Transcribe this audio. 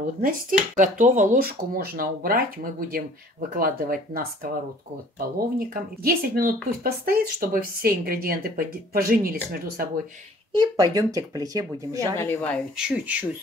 Однородности. Готово, ложку можно убрать. Мы будем выкладывать на сковородку вот половником. 10 минут пусть постоит, чтобы все ингредиенты поженились между собой. И пойдемте к плите, будем жарить. Я наливаю чуть-чуть.